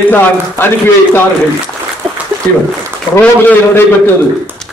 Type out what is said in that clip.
தான் அனுப்பி வைத்தார்கள். ரோமிலே நடைபெற்றது.